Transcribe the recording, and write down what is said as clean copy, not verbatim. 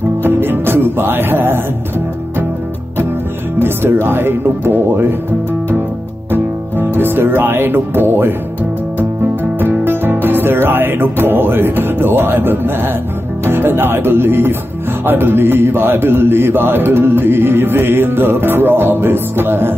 Into my hand, Mr. Rhino Boy, Mr. Rhino Boy, Mr. Rhino Boy. No, I'm a man, and I believe, I believe, I believe, I believe in the promised land.